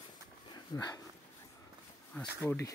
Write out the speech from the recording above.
ल, पौडी।